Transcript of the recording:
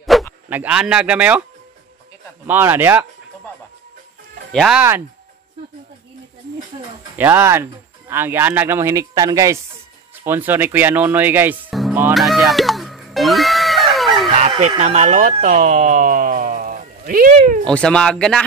Nag-anag na mayo. Mao na diha. Yan. Yan. Ang gianag na mo hiniktan, guys. Sponsor ni Kuya Nonoy, guys. Mao na siya. Kapit na maloto. O sa mga ganahan.